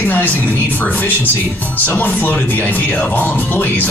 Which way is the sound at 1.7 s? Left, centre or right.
Left.